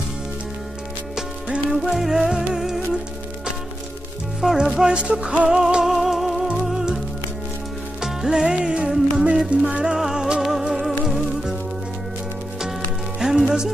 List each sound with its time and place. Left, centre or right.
1.7 s music: centre
4.4 s music: centre
4.7 s music: centre
8.0 s music: centre
10.7 s music: centre
13.2 s music: centre